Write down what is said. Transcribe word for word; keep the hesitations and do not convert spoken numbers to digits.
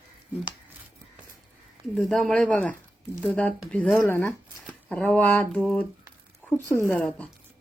दुधामुळे बघा, दुधात भिजवलं ना रवा, दूध खूप सुंदर होता.